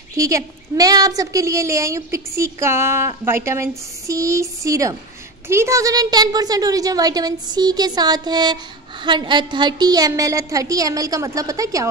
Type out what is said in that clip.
ठीक है, मैं आप सबके लिए ले आई हूँ पिक्सी का vitamin C serum. 3010% original vitamin C के साथ है। 30 ml है। 30 ml का मतलब पता क्या?